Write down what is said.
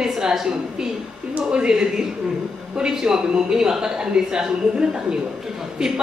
Administration bi fii, il faut oser le dire, corruption bi moom, bu ñuy wax côté administration moo gën a tax ñuy wax fii.